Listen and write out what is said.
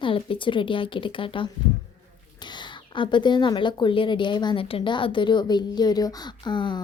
തിളപ്പിച്ച് റെഡിയാക്കി എടുക്കാം കേട്ടോ. അപ്പോഴത്തേനും നമ്മളെ കൊള്ളി റെഡിയായി വന്നിട്ടുണ്ട്. അതൊരു വലിയൊരു.